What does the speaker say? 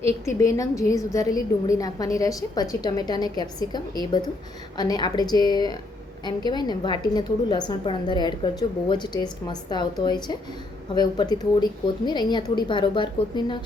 1થી 2 નંગ ઝીણી સુધારેલી ડુંગળી નાખવાની રહેશે. પછી ટમેટાને કેપ્સિકમ એ બધું, અને આપણે જે એમ કહેવાય ને વાટીને થોડું લસણ પણ અંદર એડ કરજો, બહુ જ ટેસ્ટ મસ્ત આવતો હોય છે. હવે ઉપરથી થોડીક કોથમીર, અહીંયા થોડી બારોબાર કોથમીર નાખશો.